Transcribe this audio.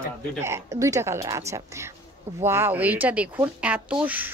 দুইটা কালার। আচ্ছা, ওয়াও, এইটা দেখুন এত।